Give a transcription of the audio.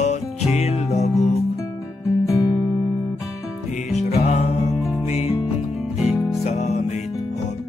A csillagok, és ránk mindig számíthat.